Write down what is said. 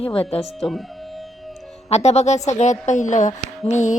ठेवत असतो. आता बघा, सगळ्यात पहिलं मी.